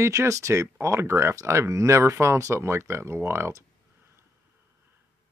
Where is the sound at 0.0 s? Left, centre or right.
Right.